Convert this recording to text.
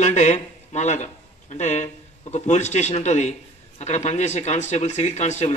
అంటే మాలాగా, అంటే ఒక పోలీస్ స్టేషన్ ఉంటుంది, అక్కడ పనిచేసే constable, civil constable.